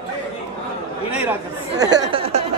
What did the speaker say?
Vinay Rockers.